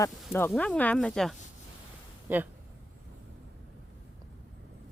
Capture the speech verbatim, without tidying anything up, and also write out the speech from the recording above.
ดอกงามๆนะจ๊ะ เนี่ย